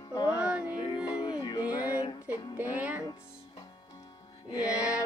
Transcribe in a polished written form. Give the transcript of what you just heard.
What do you like to dance? Yeah.